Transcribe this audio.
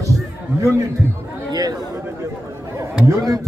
Unity. Yes. Unity.